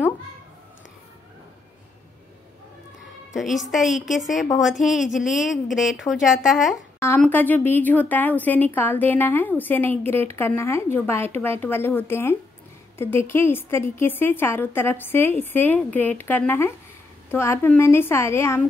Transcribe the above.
तो इस तरीके से बहुत ही इजीली ग्रेट हो जाता है। आम का जो बीज होता है उसे निकाल देना है, उसे नहीं ग्रेट करना है, जो बाइट बाइट वाले होते हैं। तो देखिए इस तरीके से चारों तरफ से इसे ग्रेट करना है। तो अब मैंने सारे आम